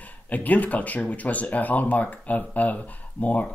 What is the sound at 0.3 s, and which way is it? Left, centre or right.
Speech, left.